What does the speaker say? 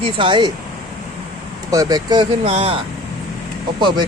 ที่ใช้ เปิดเบรกเกอร์ขึ้นมา พอเปิดเบรก